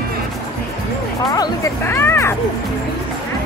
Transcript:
Oh, look at that.